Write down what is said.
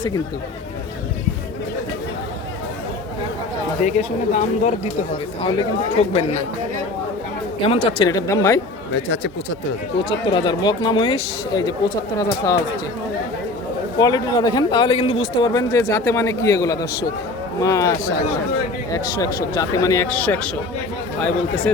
কিন্তু দেখে শুনে দাম দর দিতে হবে, তাহলে কিন্তু ঠকবেন না। কেমন চাচ্ছেন এটার দাম ভাই? ভাই চাচ্ছে 75,000। 75,000। বকনা মহিষ, এই যে 75,000 চাওয়া হচ্ছে। কোয়ালিটিটা দেখেন, তাহলে কিন্তু বুঝতে পারবেন যে জাতে মানে কি এগুলা দর্শক। মাশাআল্লাহ, 100 100, জাতে মানে 100 100 ভাই বলতেছে।